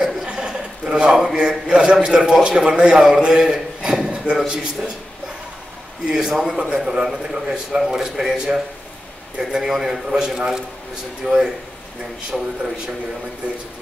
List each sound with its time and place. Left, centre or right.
0.0 s chuckle: centre
1.1 s a man's voice: centre
6.0 s a man's voice: centre
12.3 s speech: centre